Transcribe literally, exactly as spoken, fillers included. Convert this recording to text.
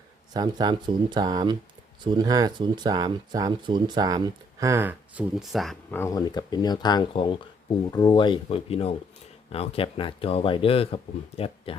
สามสามศูนย์สาม ศูนย์ห้าศูนย์สาม สามศูนย์สาม ห้าศูนย์สามเอาอันนี้ก็เป็นแนวทางของปู่รวยพ่อแม่พี่น้อง เอาแคปหน้าจอไว้เด้อครับผมแอดจะ